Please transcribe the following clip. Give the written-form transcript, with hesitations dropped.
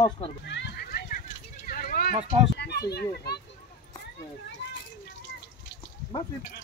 Pause कर दो, बस पॉज। जैसे ये है बस।